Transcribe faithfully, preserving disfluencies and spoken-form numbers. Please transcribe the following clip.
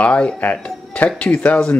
Buy at tech two thousand.